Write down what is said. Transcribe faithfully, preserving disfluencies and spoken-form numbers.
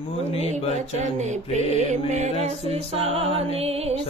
मुनि बचन प्रेम रस साने।